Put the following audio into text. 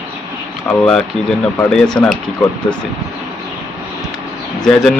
আল্লাহ কি জন্য পাঠিয়েছেন আর কি করতেছি, যে জন্য।